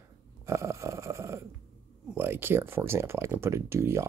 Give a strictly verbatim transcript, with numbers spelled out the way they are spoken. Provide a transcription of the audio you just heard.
Uh, like here, for example, I can put a duty